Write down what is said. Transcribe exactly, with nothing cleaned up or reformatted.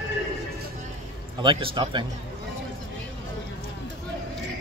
I like the stuffing.